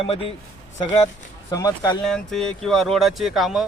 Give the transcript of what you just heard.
मध्ये सगळ्यात समाज कल्याणचे किंवा रोडाचे कामं.